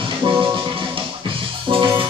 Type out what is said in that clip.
(no speech)